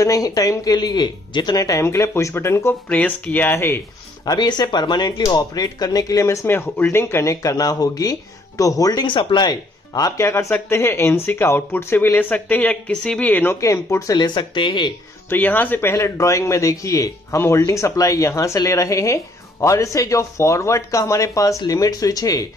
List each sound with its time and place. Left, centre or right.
0.0 s speech: left
1.8 s speech: left
2.9 s speech: centre
4.2 s speech: left
5.2 s speech: left
6.5 s speech: left
9.0 s speech: left
9.5 s speech: left
10.2 s speech: left
13.6 s speech: left
14.1 s speech: left
15.2 s speech: left